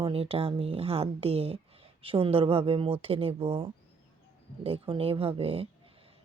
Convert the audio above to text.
এটা আমি হাত দিয়ে সুন্দরভাবে মথে নেব। দেখুন এভাবে।